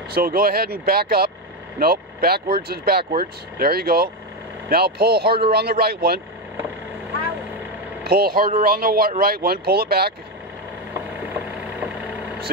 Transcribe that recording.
So go ahead and back up. Nope, backwards is backwards. There you go. Now pull harder on the right one. Pull harder on the right one. Pull it back.